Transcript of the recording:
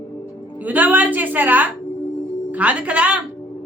యూదావారు చేశారా? కాదు కదా.